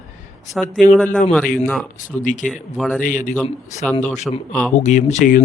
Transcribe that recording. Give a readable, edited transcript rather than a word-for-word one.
സത്യങ്ങളെല്ലാം അറിയുന്ന ശ്രുതിക്ക് വളരെയധികം സന്തോഷം ആവുകയും ചെയ്യുന്നു.